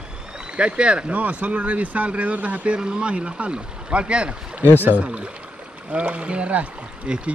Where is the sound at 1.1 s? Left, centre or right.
Right.